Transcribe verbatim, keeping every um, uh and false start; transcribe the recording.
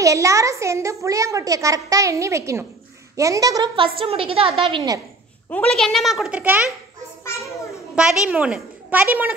எல்லாரும் சேர்ந்து புளியங்கொட்டியை கரெக்டாக எண்ணி வைக்கணும். எந்த குரூப் ஃபஸ்ட்டு முடிக்குதோ அதான் வின்னர். உங்களுக்கு என்னம்மா கொடுத்துருக்கேன்? பதிமூணு. பதிமூணு.